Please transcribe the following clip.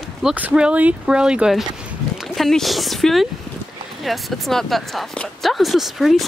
Looks really, really good. Kann ich es fühlen? Yes, it's not that soft, but Doch, es ist pretty.